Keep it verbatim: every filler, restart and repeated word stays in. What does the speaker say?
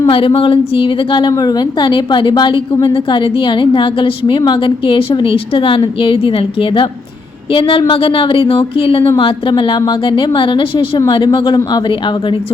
മരുമകളും ജീവിതകാലം മുഴുവൻ തന്നെ പരിപാലിക്കുമെന്ന് കരുതിയാണ് നാഗലക്ഷ്മി മകൻ കേശവന് ഇഷ്ടദാനം എഴുതി നൽകിയത്. എന്നാൽ മകൻ അവരെ നോക്കിയില്ലെന്നു മാത്രമല്ല, മകന്റെ മരണശേഷം മരുമകളും അവരെ അവഗണിച്ചു.